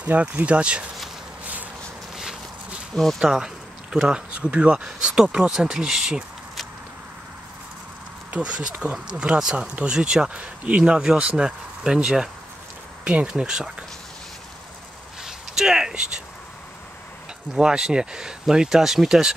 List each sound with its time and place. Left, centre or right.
0.0 s speech: right
3.2 s speech: centre
8.3 s speech: right
15.2 s a sound: centre
17.6 s speech: centre